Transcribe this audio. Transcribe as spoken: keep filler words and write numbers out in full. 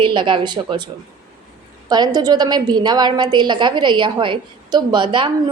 તેલ લગાવી શકો છો. પરંતુ જો તમે ભીના વાળમાં તેલ લગાવી રહ્યા હોય તો બદામનું.